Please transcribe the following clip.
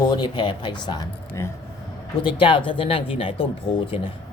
นี่แผ่ไพศาลนะ พุทธเจ้าท่านจะนั่งที่ไหนต้นโพใช่ไหม